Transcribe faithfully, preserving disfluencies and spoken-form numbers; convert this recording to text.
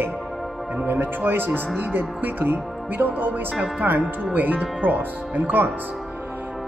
And when a choice is needed quickly, we don't always have time to weigh the pros and cons.